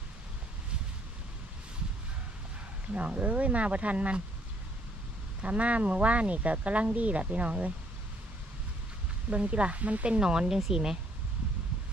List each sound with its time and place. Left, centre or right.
2.9 s speech: right
5.4 s speech: right
9.3 s speech: right